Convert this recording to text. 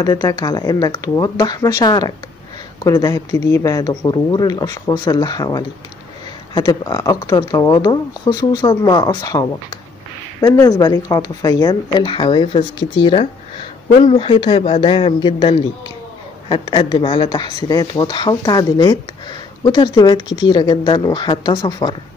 مساعدتك على انك توضح مشاعرك. كل ده هيبتدي يبعد غرور الأشخاص اللي حواليك. هتبقى أكتر تواضع خصوصا مع أصحابك. بالنسبة ليك عاطفيا الحوافز كتيرة والمحيط هيبقى داعم جدا ليك. هتقدم على تحسينات واضحة وتعديلات وترتيبات كتيرة جدا وحتى سفر.